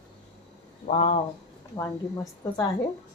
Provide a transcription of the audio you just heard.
Wow, वांगी मस्तच आहे.